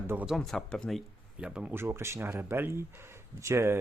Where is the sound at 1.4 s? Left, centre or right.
Centre.